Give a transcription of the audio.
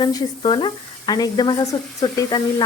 शिजतो ना आणि एकदम असा सुटसुटीत आणि.